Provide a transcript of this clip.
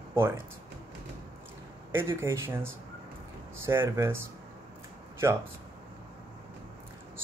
Points: education, service, jobs.